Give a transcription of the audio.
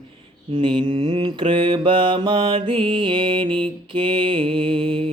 നിൻ കൃപ മതിയെനിക്കേ.